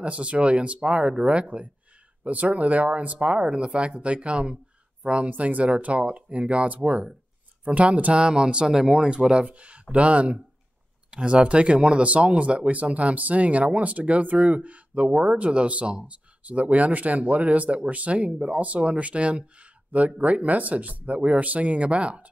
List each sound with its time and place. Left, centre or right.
0.0 s speech: right